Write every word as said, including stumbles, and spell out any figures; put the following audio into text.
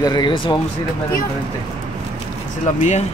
De regreso vamos a ir en medio enfrente. Esa es la mía.